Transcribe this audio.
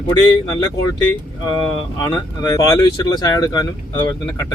പൊടി നല്ല ക്വാളിറ്റി ആണ്. അതായത് പാൽ ഒഴിച്ചിട്ടുള്ള ചായ എടുക്കാനും അതുപോലെ തന്നെ കട്ടൻ.